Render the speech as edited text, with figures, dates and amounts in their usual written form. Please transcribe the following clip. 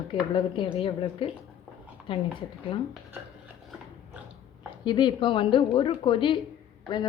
எவ்வளவு தேவையோ எவ்வளோக்கு தண்ணி சேர்த்துக்கலாம். இது இப்போ வந்து ஒரு கொதி.